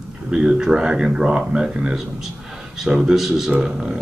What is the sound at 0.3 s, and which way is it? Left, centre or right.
A man's voice, centre.